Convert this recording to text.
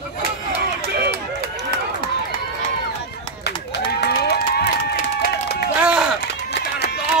Stop! You gotta go!